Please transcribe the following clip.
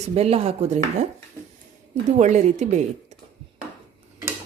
ಬೆಲ್ಲ ಹಾಕೋದ್ರಿಂದ ಇದು ಒಳ್ಳೆ ರೀತಿ ಬೇಯುತ್ತೆ.